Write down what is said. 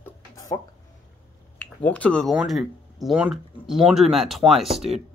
Fuck. Walk to the laundromat twice, dude.